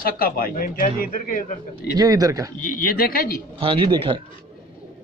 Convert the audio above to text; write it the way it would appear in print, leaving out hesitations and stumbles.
सक्का भाई। इधर के इधर का। ये इधर का। ये देखा जी? हाँ जी, देखा है।